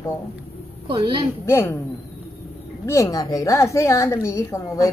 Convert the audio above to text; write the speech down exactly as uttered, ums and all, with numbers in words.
Con lentes. Bien, bien arreglada, sí, anda mi hijo, como ve.